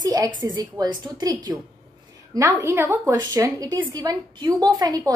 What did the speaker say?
X is equals to 3 cube. Now in our question it is given cube of any